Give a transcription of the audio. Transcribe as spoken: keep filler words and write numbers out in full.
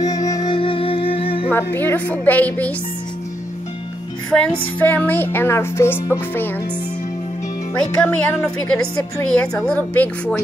My beautiful babies, friends, family, and our Facebook fans. Right, Gummy? I don't know if you're gonna sit pretty. It's a little big for you.